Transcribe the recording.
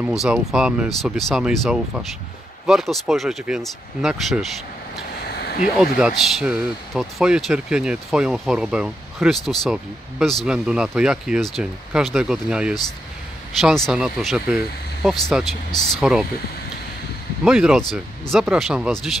Zaufamy, sobie samej zaufasz. Warto spojrzeć więc na krzyż i oddać to Twoje cierpienie, Twoją chorobę Chrystusowi, bez względu na to, jaki jest dzień. Każdego dnia jest szansa na to, żeby powstać z choroby. Moi drodzy, zapraszam Was dzisiaj.